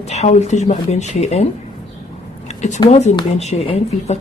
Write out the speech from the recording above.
تحاول تجمع بين شيئين، توازن بين شيئين في الفترة.